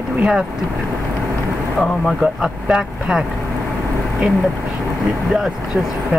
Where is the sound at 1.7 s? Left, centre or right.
Centre.